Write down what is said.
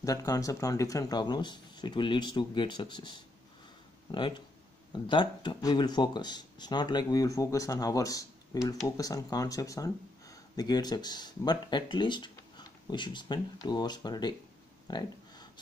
That concept on different problems, so it will lead to GATE success, right? That we will focus. It's not like we will focus on hours, we will focus on concepts on the GATE success, but at least we should spend 2 hours per day, right?